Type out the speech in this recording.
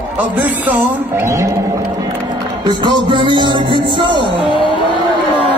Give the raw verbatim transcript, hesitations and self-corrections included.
Of this song is called Grammy Out of Control.